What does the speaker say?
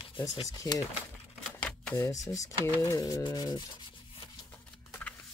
This is cute. This is cute.